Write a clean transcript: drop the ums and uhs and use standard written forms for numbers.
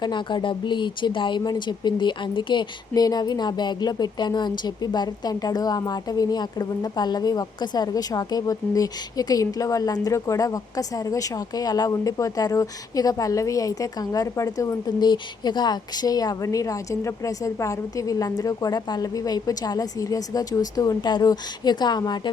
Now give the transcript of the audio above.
నాకు ఆ డబ్బులు ఇచ్చి దాయమని చెప్పింది, అందుకే నేను అవి నా బ్యాగ్లో పెట్టాను అని చెప్పి భరత్ అంటాడు. ఆ మాట విని అక్కడ ఉన్న పల్లవి ఒక్కసారిగా షాక్ అయిపోతుంది. ఇక ఇంట్లో వాళ్ళందరూ కూడా ఒక్కసారిగా షాక్ అయ్యి అలా ఉండిపోతారు. ఇక పల్లవి అయితే కంగారు పడుతూ ఉంటుంది. ఇక అక్షయ్, అవని, రాజేంద్ర ప్రసాద్, పార్వతి వీళ్ళందరూ కూడా పల్లవి వైపు చాలా సీరియస్గా చూస్తూ ఉంటారు. ఇక ఆ మాట.